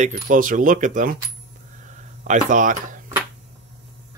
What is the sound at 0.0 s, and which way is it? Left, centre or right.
Speech, right.